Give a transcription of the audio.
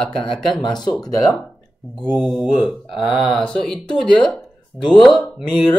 Akan masuk ke dalam gua. So itu dia dua mirror.